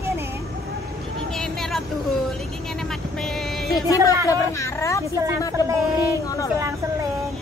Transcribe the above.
Ngene. Iki ngene ro Dul, iki ngene madhepe. Siji madhep ngarep, siji madhep mburi ngono lho. Selang-seling.